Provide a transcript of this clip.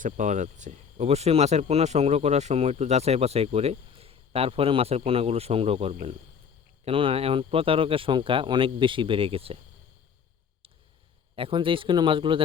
পাওয়া যাচ্ছে। অবশ্যই মাছের পোনা সংগ্রহ করার সময় একটু যাচাই বাছাই করে তারপরে মাছের পোনাগুলো সংগ্রহ করবেন, কেননা এখন প্রতারকের সংখ্যা অনেক বেশি বেড়ে গেছে। এখন যে স্ক্রিনে মাছগুলো।